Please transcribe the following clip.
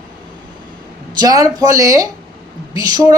যার ফলে।